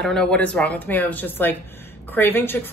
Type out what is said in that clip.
I don't know what is wrong with me. I was just like craving Chick-fil-A.